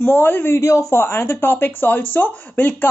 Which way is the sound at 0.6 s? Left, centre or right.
Left.